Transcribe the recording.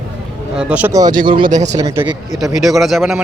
দর্শক, যে গরুগুলো দেখাচ্ছিলাম একটু আগে, এটা ভিডিও করা যাবে না।